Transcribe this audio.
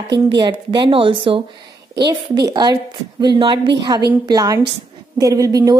The earth, then also if the earth will not be having plants, there will be no